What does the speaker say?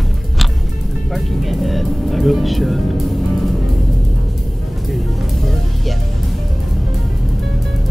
Parking ahead. Okay. Goat shut. Okay, you want to park? Yes.